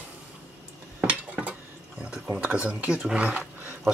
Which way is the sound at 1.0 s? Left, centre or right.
Right.